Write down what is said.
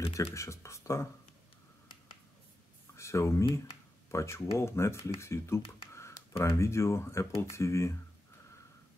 Библиотека сейчас пуста. Xiaomi, PatchWall, Netflix, YouTube, Prime Video, Apple TV.